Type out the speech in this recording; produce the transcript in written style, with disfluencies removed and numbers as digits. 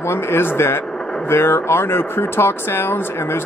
Problem is that there are no crew talk sounds and there's